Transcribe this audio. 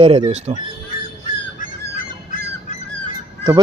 है दोस्तों। तो।